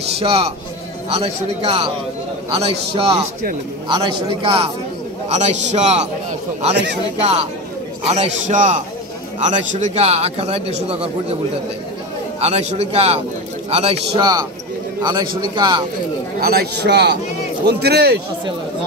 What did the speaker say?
250 টাকা, 250, 250 টাকা, 250, 250 টাকা, 250, 250 টাকা। আঁকা সাইডে সুদা কর করতে বলতে 250 টাকা, 250, 250 টাকা, 250 29।